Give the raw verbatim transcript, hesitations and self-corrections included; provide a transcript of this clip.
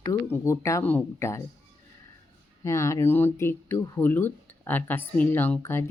একটু গোটা মুগ ডাল, হ্যাঁ, আর এর মধ্যে একটু হলুদ আর কাশ্মীর লঙ্কা।